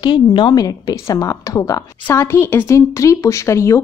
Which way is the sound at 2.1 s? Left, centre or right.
Left.